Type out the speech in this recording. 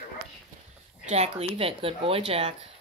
Jack, leave it. Good boy, Jack.